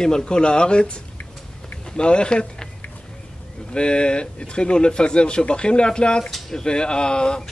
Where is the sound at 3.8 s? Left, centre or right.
Left.